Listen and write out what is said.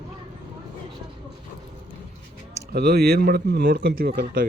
ಅದು ಏನು ಮಾಡುತ್ತೆ ಅಂತ ನೋಡ್ಕೊಂತೀವಿ ಕರೆಕ್ಟಾಗಿ.